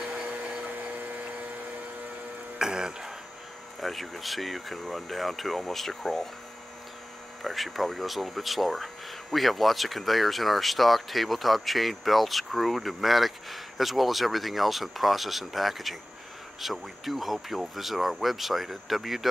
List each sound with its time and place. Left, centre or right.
0.0 s vacuum cleaner: centre
0.9 s a sound: right
2.6 s music: centre
3.8 s speech: centre
7.4 s speech: centre